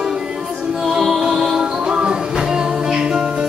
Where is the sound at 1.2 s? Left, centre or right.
Centre.